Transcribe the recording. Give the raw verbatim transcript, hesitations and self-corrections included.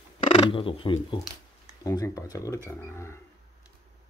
우리 가족 소리, 어, 동생 바짝 얼었잖아.